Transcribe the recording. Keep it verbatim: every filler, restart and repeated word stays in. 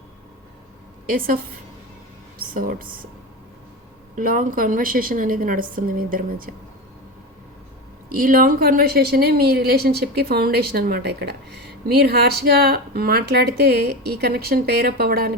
Ace of Swords. Long conversation అనేది నడుస్తుంది మీ ఇద్దరి మధ్య. ఈ లాంగ్ కాన్వర్సేషనే మీ రిలేషన్షిప్కి ఫౌండేషన్ అనమాట. ఇక్కడ మీరు హార్ష్గా మాట్లాడితే ఈ connection pair up అవ్వడానికి.